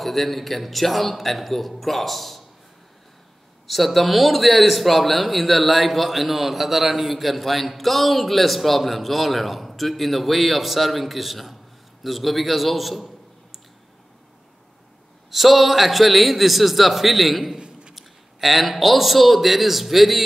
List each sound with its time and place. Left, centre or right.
0.0 s speech: centre
3.6 s a man's voice: centre
15.3 s speech: centre
17.6 s a sound: right
17.9 s a man's voice: centre